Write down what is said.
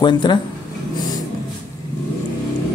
Encuentra.